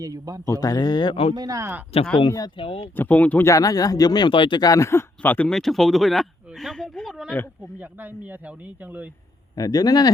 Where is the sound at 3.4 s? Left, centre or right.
Left.